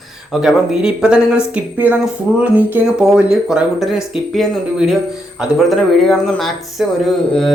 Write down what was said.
Okay, അപ്പം video ഇപ്പം തന്നെ നിങ്ങൾ സ്കിപ്പ് ചെയ്ത് അങ്ങ് ഫുള്ള് നീക്കി അങ്ങ് പോവില്ലേ. കുറേ കൂട്ടർ സ്കിപ്പ് ചെയ്യുന്നുണ്ട് വീഡിയോ. അതുപോലെ തന്നെ വീഡിയോ കാണുന്ന മാക്സിമം ഒരു